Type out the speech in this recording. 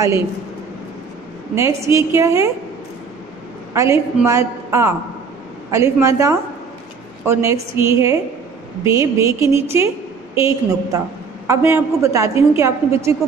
अलिफ। नेक्स्ट ये क्या है? अलिफ मद आ, अलिफ मद आ। और नेक्स्ट ये है बे, बे के नीचे एक नुक्ता। अब मैं आपको बताती हूँ कि आपने बच्चे को।